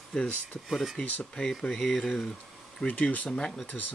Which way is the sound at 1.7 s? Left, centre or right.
Centre.